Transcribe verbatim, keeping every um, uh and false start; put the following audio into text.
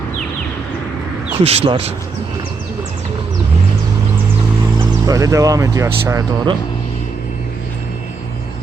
Kuşlar. Böyle devam ediyor aşağıya doğru.